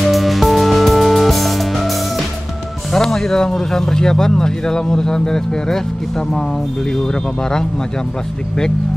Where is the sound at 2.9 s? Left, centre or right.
Centre.